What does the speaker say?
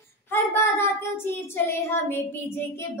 हर बाधा को चीर चले हम APJ के।